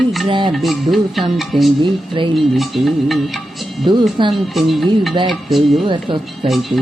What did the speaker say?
Grab it, do something, give trail it. Do something, give back to your society.